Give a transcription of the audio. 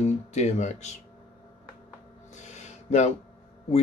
DMX. Now, we